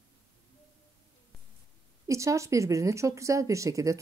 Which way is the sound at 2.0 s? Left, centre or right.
Centre.